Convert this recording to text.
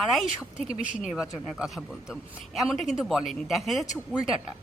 তারাই সব থেকে বেশি নির্বাচনের কথা বলতো, এমনটা কিন্তু বলেনি। দেখা যাচ্ছে উল্টাটা।